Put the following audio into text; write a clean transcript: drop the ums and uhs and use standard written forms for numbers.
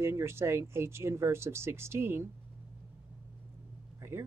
Then you're saying H inverse of 16, right here.